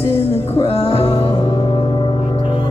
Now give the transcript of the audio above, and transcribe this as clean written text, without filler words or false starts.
In the crowd.